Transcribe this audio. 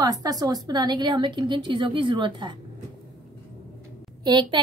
Pasta sauce बनाने के लिए हमें किन किन चीज़ों की ज़रूरत है। एक।